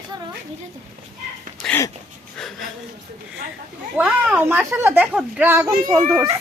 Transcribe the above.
Wow মাশাআল্লাহ, দেখো dragon ফল ধরছে।